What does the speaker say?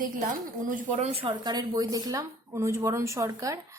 দেখলাম অনুজবরণ সরকারের বই দেখলাম, অনুজবরণ সরকার।